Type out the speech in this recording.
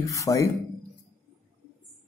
5.